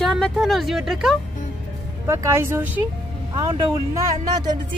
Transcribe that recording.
መተህ ነው እዚህ ወደከው? በቃ አይዞህ እሺ። አሁን ደውልና እና እዚህ።